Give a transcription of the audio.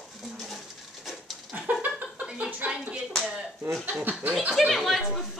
Are you trying to get the... He did it once before.